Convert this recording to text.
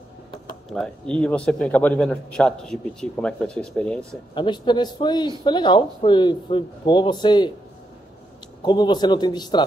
E você acabou de ver no ChatGPT, como é que foi a sua experiência? A minha experiência foi legal, foi boa. Como você não tem distração.